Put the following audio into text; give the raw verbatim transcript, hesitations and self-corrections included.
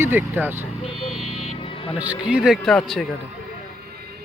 কি দেখতে আসে মানুষ? কি দেখতে আসছে এখানে?